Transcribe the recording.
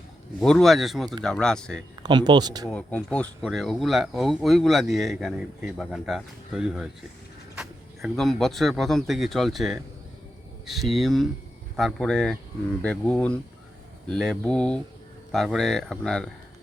ঘরোয়া যে সমস্ত জাবড়া আছে, কম্পোস্ট। কম্পোস্ট করে ওইগুলা দিয়ে এখানে এই বাগানটা তৈরি হয়েছে। একদম বছরের প্রথম থেকে চলছে। শিম, তারপরে বেগুন, লেবু, তারপরে আপনার।